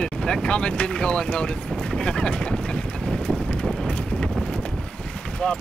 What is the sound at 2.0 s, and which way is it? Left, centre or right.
Speech, left.